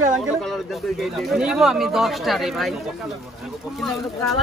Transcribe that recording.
নিব আমি 10টা রে ভাই, কিন্তু।